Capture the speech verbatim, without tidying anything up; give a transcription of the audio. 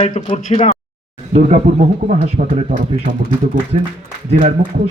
করছি না। দুর্গাপুর মহকুমা হাসপাতালের তরফে সম্বর্ধিত করছেন জেলার মুখ্য।